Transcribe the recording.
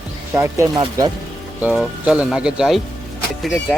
শার্কের mudguard. তো চলেন আগে যাই, ফিরে যাই।